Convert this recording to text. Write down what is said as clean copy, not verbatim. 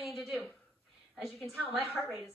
To do. As you can tell, my heart rate is